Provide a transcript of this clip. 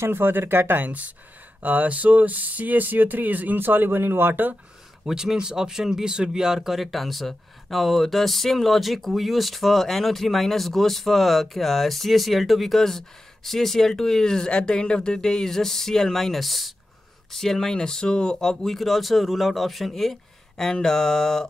For their cations. So CaCO3 is insoluble in water, which means option B should be our correct answer. Now the same logic we used for NO3- minus goes for CaCl2, because CaCl2 is at the end of the day is just Cl minus. Cl minus. So we could also rule out option A, and